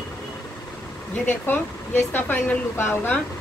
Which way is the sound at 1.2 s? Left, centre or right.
Left.